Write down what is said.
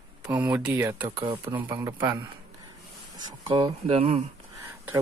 pengemudi atau ke penumpang depan. Vokal dan.